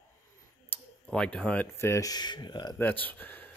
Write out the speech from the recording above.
I like to hunt, fish. That's